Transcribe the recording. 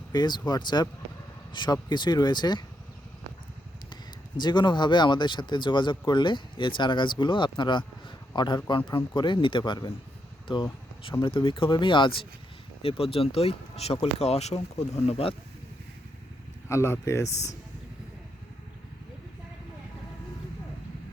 Page, WhatsApp সব কিছুই রয়েছে। যে কোনোভাবে আমাদের সাথে যোগাযোগ করলে এই চারা গাছগুলো আপনারা অর্ডার কনফার্ম করে নিতে পারবেন। তো সম্মানিত বৃক্ষপ্রেমী, আজ এ পর্যন্তই। সকলকে অসংখ্য ধন্যবাদ। আল্লাহ হাফেজ।